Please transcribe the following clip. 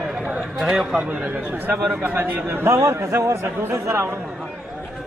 دغه یو قابل راځي، صبر وکړه خالي. دا ورکه، زه ورکه، ډوډۍ زه راوړم.